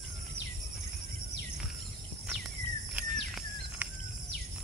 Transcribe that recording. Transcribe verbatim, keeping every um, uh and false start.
(no speech)